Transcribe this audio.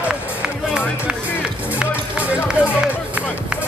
You ain't been through shit.